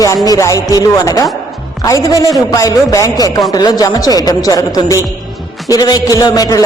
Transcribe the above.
అన్ని రాయితీలు అనగా 5,000 రూపాయలు బ్యాంక్ అకౌంటులో జమ చేయడం జరుగుతుంది. 20 కిలోమీటర్ల.